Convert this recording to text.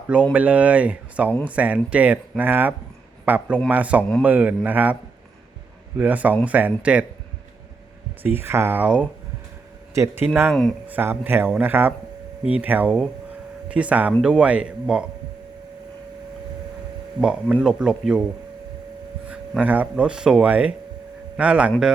ลงไปเลย270,000นะครับ ปรับลงมา 20,000นะครับ เหลือ 270,000สีขาว 7 ที่นั่ง 3 แถวนะครับ มีแถวที่ 3 ด้วยเบาะมันหลบหลบอยู่นะครับ รถสวยหน้าหลังเดิม